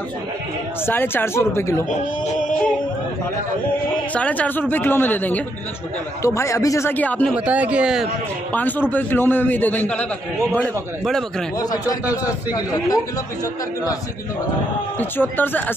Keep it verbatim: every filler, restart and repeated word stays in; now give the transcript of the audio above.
साढ़े चार सौ रुपये किलो, साढ़े चार सौ रुपये किलो में दे देंगे। तो भाई अभी जैसा कि आपने बताया कि पाँच सौ रुपये किलो में भी दे देंगे। बड़े बड़े बकरे हैं, पिचहत्तर से अस्सी किलो, पिचहत्तर से।